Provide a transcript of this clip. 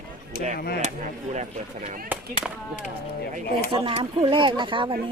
คู่แรกคู่แรกครับคู่แรกเปิดสนาม เปิดสนามคู่แรกนะคะวันนี้